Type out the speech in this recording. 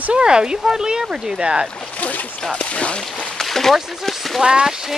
Zorro, you hardly ever do that. Of course he stops now. The horses are splashing.